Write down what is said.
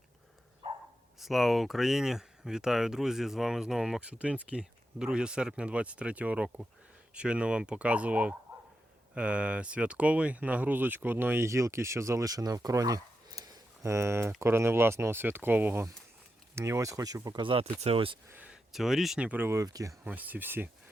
Слава Україні! Вітаю, друзі! З вами знову Максютинський, 2 серпня 2023 року. Щойно вам показував святковий нагрузочку одної гілки, що залишена в кроні кореневласного святкового. І ось хочу показати, це ось цьогорічні прививки, ось ці всі.